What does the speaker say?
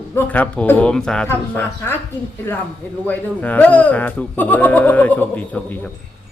เนาะ ครับผมสาธุ ทำมา สา หากินให้ร่ำให้รวยเด้อลูก สาธุ เด้อ สาธุปู่เอ้ยโชคดีโชคดีครับ